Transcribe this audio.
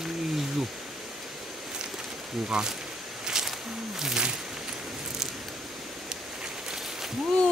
Yu. Kuka.